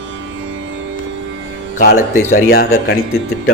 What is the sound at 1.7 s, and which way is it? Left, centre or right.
Speech, left.